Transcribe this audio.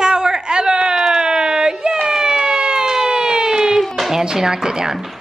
Tower ever! Yay! And she knocked it down.